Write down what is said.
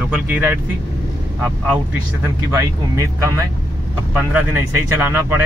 Local की ride थी। अब आउट स्टेशन की भाई उम्मीद कम है, अब 15 दिन ऐसे ही चलाना पड़े।